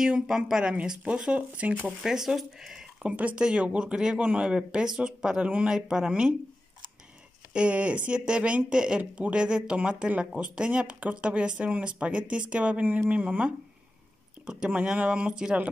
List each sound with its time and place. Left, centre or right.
0.0 s speech: centre
2.0 s speech: centre
3.0 s speech: centre
7.5 s speech: centre